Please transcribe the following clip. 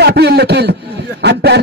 Appeal, लेकिन umpire.